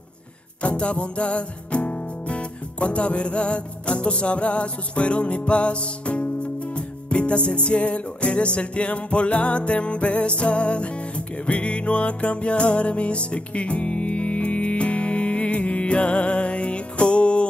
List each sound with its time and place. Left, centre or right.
0.6 s music: left